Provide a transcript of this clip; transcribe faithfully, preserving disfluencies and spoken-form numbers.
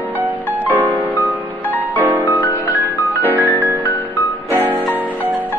(no speech)